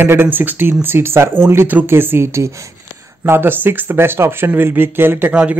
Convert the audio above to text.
316 seats are only through KCET. Now the sixth best option will be KLE Technological